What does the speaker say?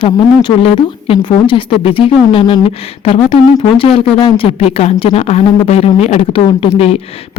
సంబంధం చూడలేదు, నేను ఫోన్ చేస్తే బిజీగా ఉన్నానని, తర్వాత ఫోన్ చేయాలి కదా అని చెప్పి కాంచన ఆనంద భైరవిని అడుగుతూ ఉంటుంది.